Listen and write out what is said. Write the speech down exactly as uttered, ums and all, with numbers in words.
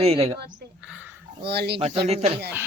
ఇలాగ మట్టలు తీస్తారు.